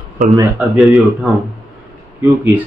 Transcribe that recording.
और मैं अभी अभी उठा हूँ क्योंकि।